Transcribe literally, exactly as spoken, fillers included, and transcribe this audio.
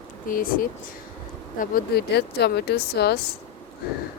দিয়েছি। তারপর দুইটা টমেটো সস।